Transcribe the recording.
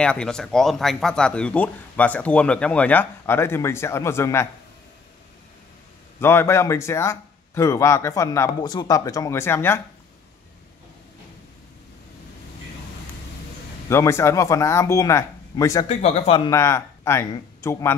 Thì nó sẽ có âm thanh phát ra từ YouTube và sẽ thu âm được nhé mọi người nhé. Ở đây thì mình sẽ ấn vào dừng này. Rồi bây giờ mình sẽ thử vào cái phần là bộ sưu tập để cho mọi người xem nhé. Rồi mình sẽ ấn vào phần album này. Mình sẽ kích vào cái phần là ảnh chụp màn.